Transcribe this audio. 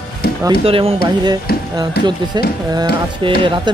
ভিতরে এবং বাহিরে চলতেছে। আজকে রাতের।